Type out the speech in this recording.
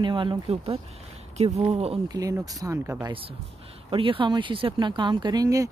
वालों के ऊपर कि वो उनके लिए नुकसान का बायस हो। और ये खामोशी से अपना काम करेंगे।